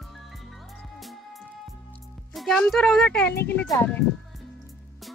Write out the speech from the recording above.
क्योंकि हम थोड़ा उधर टहलने के लिए जा रहे हैं।